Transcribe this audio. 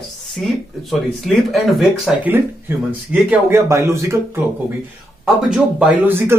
Sleep and wake cycle in humans. ये क्या हो गया, बायोलॉजिकल क्लॉक होगी। अब जो बायोलॉजिकल